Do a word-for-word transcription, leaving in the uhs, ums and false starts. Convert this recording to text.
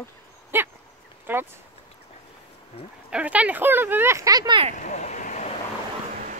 Ja, klopt. En we staan hier gewoon op de weg, kijk maar.